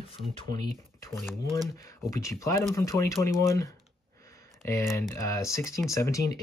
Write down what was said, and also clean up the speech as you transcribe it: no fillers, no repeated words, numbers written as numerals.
From 2021, O-Pee-Chee Platinum from 2021, and 16-17